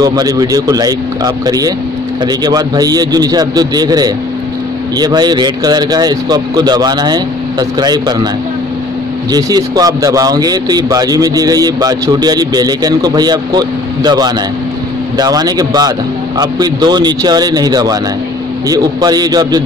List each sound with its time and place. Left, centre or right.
0.0 s speech: centre
9.3 s speech: centre